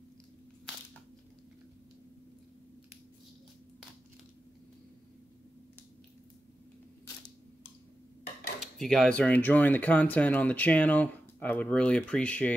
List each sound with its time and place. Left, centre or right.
8.5 s speech: centre